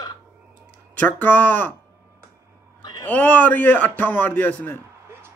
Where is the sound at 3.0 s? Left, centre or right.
Left.